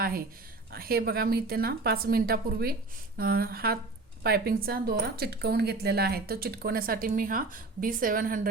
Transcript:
आहे. हे बघा, मी इथे ना 5 मिनिटापूर्वी हा पायपिंगचा दोरा चिटकवून घेतलेला आहे. तो चिटकवण्यासाठी मी हा B700.